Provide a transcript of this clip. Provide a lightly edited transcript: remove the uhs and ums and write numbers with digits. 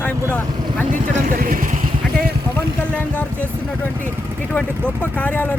సాయం కూడా అందించడం జరిగింది. అంటే పవన్ కళ్యాణ్ గారు చేస్తున్నటువంటి ఇటువంటి గొప్ప కార్యాలను.